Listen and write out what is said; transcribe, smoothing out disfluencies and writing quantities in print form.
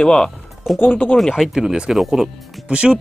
は、ここのところに入ってるんですけど、このブシュッ。